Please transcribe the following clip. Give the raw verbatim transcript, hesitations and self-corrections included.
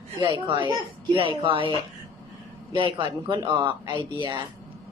เอื้อยคอยเอื้อยคอยเอื้อยคอยเป็นคนออกไอเดีย